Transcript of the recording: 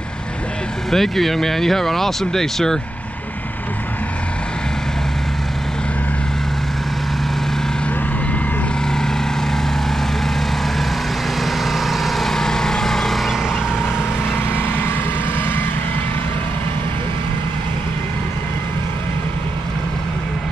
Thank you, young man. You have an awesome day, sir.